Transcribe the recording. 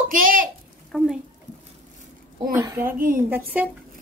Okay. Kamay. Oh my God. That's it.